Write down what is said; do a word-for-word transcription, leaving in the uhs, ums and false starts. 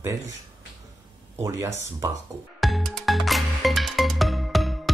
Belge Olias Barco.